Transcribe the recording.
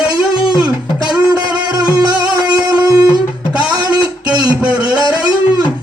கண்டவரும் மாயமும் காணிக்கை பொருளரையும்.